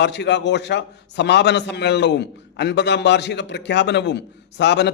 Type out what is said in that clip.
വാർഷികാഘോഷ സമാപന സമ്മേളനവും 50-ാം വാർഷിക പ്രഖ്യാപനവും സ്ഥാപന.